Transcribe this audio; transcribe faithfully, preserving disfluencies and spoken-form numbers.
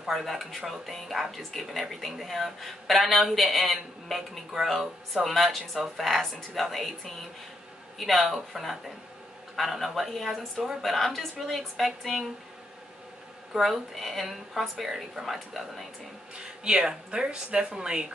Part of that control thing. I've just given everything to him. But I know he didn't make me grow so much and so fast in two thousand eighteen, you know, for nothing. I don't know what he has in store, but I'm just really expecting growth and prosperity for my two thousand nineteen. Yeah, there's definitely